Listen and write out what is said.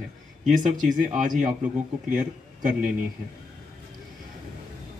है। ये सब चीज़ें आज ही आप लोगों को क्लियर कर लेनी है।